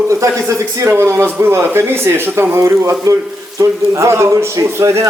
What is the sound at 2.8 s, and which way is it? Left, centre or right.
A man's voice, right.